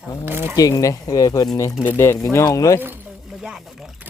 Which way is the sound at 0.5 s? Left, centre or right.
Left.